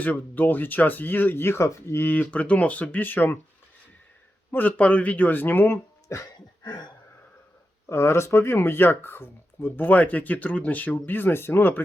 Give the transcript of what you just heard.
Довгий час їхав і придумав собі, що може, пару відео зніму. Розповім, як от бувають які труднощі у бізнесі. Ну, наприклад,